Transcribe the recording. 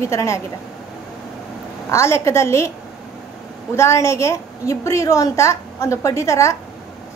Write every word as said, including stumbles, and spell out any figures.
ವಿತರಣೆ ಆಗಿದೆ. ಆ ಲೆಕ್ಕದಲ್ಲಿ ಉದಾಹರಣೆಗೆ ಇಬ್ಬರು ಇರುವಂಥ ಒಂದು ಪಡಿತರ.